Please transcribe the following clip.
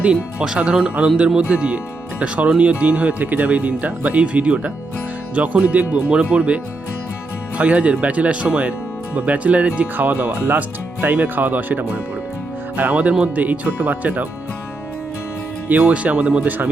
দিন অসাধারণ আনন্দের মধ্যে দিয়ে একটা স্মরণীয় দিন হয়ে থেকে যাবে এই দিনটা বা এই ভিডিওটা। যখনই দেখব মনে পড়বে ফাইহাজের ব্যাচেলার সময়ের বা ব্যাচেলারের যে খাওয়া দাওয়া, লাস্ট টাইমের খাওয়া দাওয়া, সেটা মনে পড়বে। আর আমাদের মধ্যে এই ছোট্ট বাচ্চাটাও, এও এসে আমাদের মধ্যে সামিল।